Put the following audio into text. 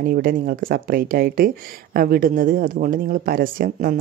ഇവിടെ നിങ്ങൾക്ക് സെപ്പറേറ്റ് ആയിട്ട് വിടുന്നത്. അതുകൊണ്ട് നിങ്ങൾ പരസ്യം നന്നായി.